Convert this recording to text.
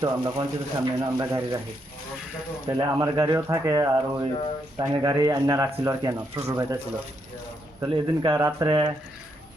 তো আমরা পঞ্চায়েতের সামনে না আমরা গাড়ি রাখি, তাহলে আমার গাড়িও থাকে আর ওই তাদের গাড়ি আইনা রাখছিল আর কেন শ্বশুর বাড়িতে ছিল। তাহলে এদিনকার রাত্রে।